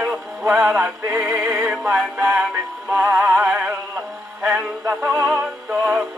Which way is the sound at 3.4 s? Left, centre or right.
Right.